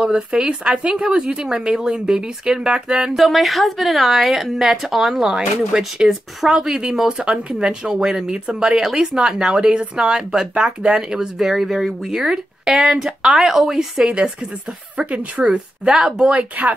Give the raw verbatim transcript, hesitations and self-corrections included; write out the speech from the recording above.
Over the face. I think I was using my Maybelline Baby Skin back then. So my husband and I met online, which is probably the most unconventional way to meet somebody. At least not nowadays it's not, but back then it was very, very weird. And I always say this because it's the freaking truth. That boy